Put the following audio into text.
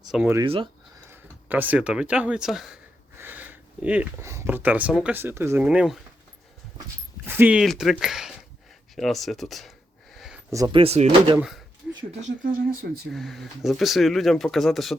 Саморіза. Касета витягується. І протер саму касету і замінив фільтрик. Зараз я тут записую людям. Ну що, даже на сонці воно видно. Записую людям показати, що.